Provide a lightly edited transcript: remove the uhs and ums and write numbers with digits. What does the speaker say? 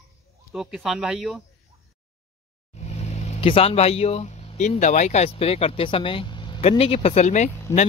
तो किसान भाइयों, इन दवाई का स्प्रे करते समय गन्ने की फसल में नमी।